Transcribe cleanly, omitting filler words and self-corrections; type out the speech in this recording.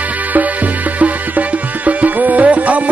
ओ।